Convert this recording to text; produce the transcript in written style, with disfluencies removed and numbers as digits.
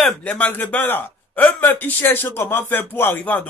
Les Maghrébins là, eux-mêmes, ils cherchent comment faire pour arriver en